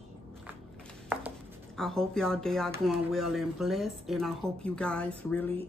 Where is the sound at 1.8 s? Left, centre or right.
Centre.